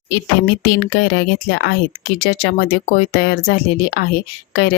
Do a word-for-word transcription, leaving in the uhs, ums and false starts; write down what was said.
इथे मी तीन कैऱ्या घेतल्या आहेत की ज्याच्यामध्ये कोय तयार झालेली आहे. कैऱ्या.